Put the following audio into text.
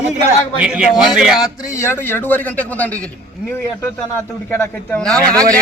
ಈಗ ರಾತ್ರಿ 2, 2:30 ಗಂಟೆಗೆ ಬಂದಾನ್ರಿ ಇಲ್ಲಿ. ನೀವು ಎಷ್ಟೋ ತನ ಆತು ಹುಡ್ಕ್ಯಾಡಕೈತಿ? ನಾವು.